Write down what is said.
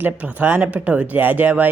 പ്രധാനപ്പെട്ട ഒരു രാജാവായി.